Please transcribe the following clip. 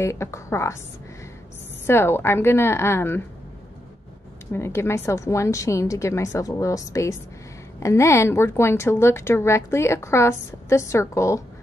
Across. So I'm gonna give myself one chain to give myself a little space, and then we're going to look directly across the circle.